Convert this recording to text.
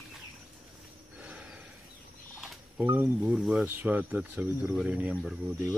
ओम भूर्भुवः स्वः तत्सवितुर्वरेण्यं भर्गो देव।